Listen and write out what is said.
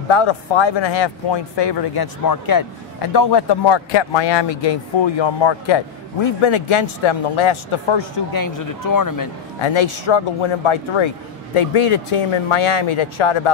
About a 5.5 point favorite against Marquette. And don't let the Marquette-Miami game fool you on Marquette. We've been against them the first two games of the tournament, and they struggled winning by 3. They beat a team in Miami that shot about